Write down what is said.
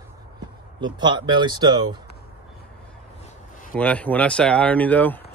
Little pot belly stove. When I say irony though,